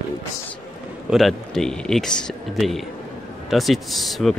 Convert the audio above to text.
X. Oder D, X, D. Das sieht wirklich.